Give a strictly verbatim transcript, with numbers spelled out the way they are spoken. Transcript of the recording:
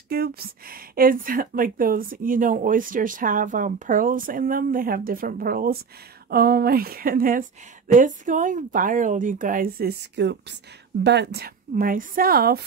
Scoops. It's like those, you know, oysters have um, pearls in them. They have different pearls. Oh my goodness. It's going viral, you guys, these scoops. But myself,